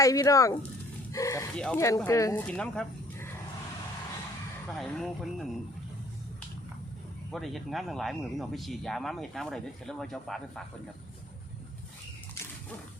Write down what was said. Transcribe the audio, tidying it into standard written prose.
พี่น้อง ครับที่เอาไปให้หมูกินน้ำครับ ไปให้หมูเพิ่นนั่น บ่ได้เฮ็ดงานตั้งหลายมื้อพี่น้องไปฉีดยามามาเฮ็ดงานบ่ได้เด้อก็เลยว่าจะเอาปลาไปฝากเพิ่นครับ